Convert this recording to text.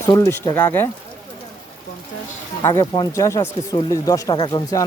40 টাকা। আগে 50, আজকে 40, 10 টাকা কমছে।